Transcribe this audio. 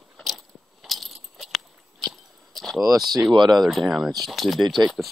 Well, let's see what other damage. Did they take the